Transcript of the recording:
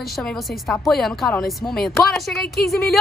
Também você está apoiando o canal nesse momento. Bora chegar em 15 milhões!